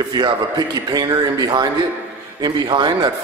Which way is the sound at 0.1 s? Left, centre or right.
Right.